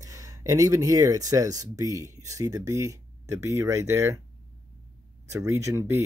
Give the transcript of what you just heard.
And even here it says B. You see the B? The B right there? It's a region B.